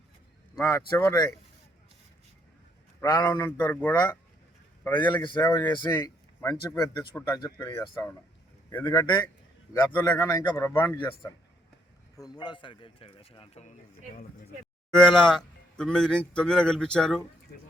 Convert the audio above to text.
నా చివరి ప్రాణం ఉన్నంత వరకు కూడా ప్రజలకి సేవ చేసి మంచి పేరు తెచ్చుకుంటా అని చెప్పి తెలియజేస్తా ఉన్నా. ఎందుకంటే గతంలో కన్నా ఇంకా బ్రహ్మాండం చేస్తాను. ఇప్పుడు మూడోసారి గెలిచారు కదా సార్, అంతకుముందు? 2009 నుంచి 9లో గెలిపించారు.